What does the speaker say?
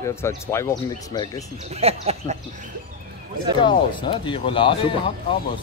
Der hat seit 2 Wochen nichts mehr gegessen. Sieht aus, ne? Die Roulade hat auch was.